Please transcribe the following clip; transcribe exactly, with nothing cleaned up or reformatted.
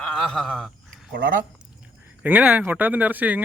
കൊള്ളാടാ. എങ്ങനെയാ ഒട്ടകത്തിന്റെ ഇറച്ചി? എങ്ങനെ?